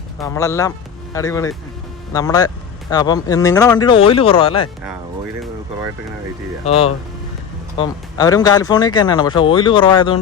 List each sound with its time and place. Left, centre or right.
0.2 s speech: centre
6.7 s speech: centre